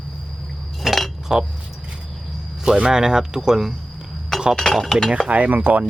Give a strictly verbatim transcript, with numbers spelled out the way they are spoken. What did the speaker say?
เนี่ย crop สวยมากนะครับ ทุกคน crop ออกเป็นคล้ายๆมังกร